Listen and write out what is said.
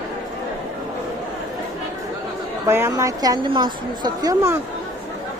Bayanlar kendi mahsulünü satıyor ama.